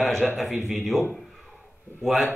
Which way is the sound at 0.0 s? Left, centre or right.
Centre.